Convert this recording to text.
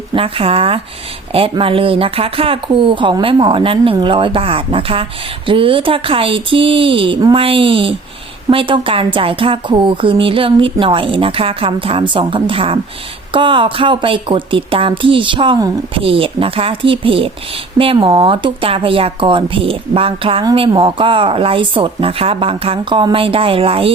นะคะ แอดมาเลยนะคะ ค่าครูของแม่หมอนั้น 100 บาทนะคะ หรือถ้าใครที่ไม่ต้องการจ่ายค่าครูคือมีเรื่องนิดหน่อยนะคะคำถามสองคำถาม ก็เข้าไปกดติดตามที่ช่องเพจนะคะ ที่เพจแม่หมอตุ๊กตาพยากรณ์เพจ บางครั้งแม่หมอก็ไลฟ์สดนะคะ บางครั้งก็ไม่ได้ไลฟ์